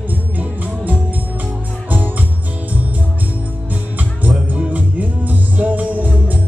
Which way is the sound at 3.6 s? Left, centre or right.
Right.